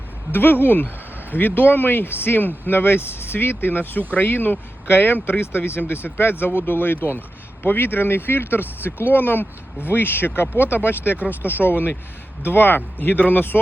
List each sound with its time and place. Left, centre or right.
0.3 s speech: left